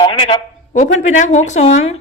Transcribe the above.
นี่ครับ โอ้เพิ่นไปดัก62